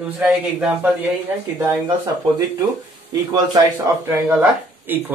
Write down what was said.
दूसरा एक एग्जांपल यही है कि the angles opposite to equal sides of triangle are equal.